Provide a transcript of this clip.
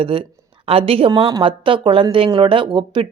அதிகமாக மற்ற குழந்தைங்களோட ஒப்பிட்டு.